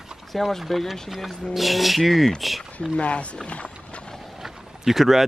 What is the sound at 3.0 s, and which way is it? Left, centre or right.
Speech, left.